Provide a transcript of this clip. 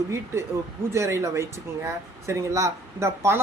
வீட்டு பூஜை அறையில் வச்சுக்கோங்க, சரிங்களா? இந்த பண